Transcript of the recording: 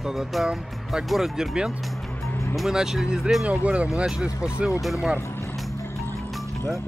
Та-да-там. Так, город Дербент. Но мы начали не с древнего города, мы начали с Пасео дель Мар. Да?